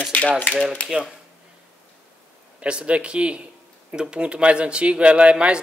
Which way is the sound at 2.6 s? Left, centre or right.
Centre.